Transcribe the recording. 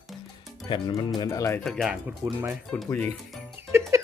แผ่นมันเหมือนอะไรสักอย่างคุ้นๆไหมคุณผู้หญิง